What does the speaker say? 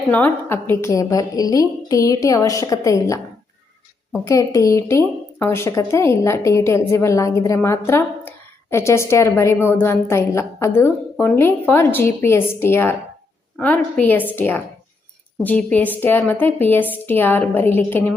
Not applicable. ಇಲ್ಲಿ TET ಅವಶ್ಯಕತೆ ಇಲ್ಲ. ಓಕೆ, TET ಅವಶ್ಯಕತೆ ಇಲ್ಲ. TET eligible ಆಗಿದ್ದರೆ ಮಾತ್ರ HSTR ಬರಿಬಹುದು ಅಂತ ಇಲ್ಲ. ಅದು only for GPSTR or PSTR. GPSTR ಮತ್ತು PSTR ಬರೀಲಿಕ್ಕೆ ನಿಮ್ಗೆ.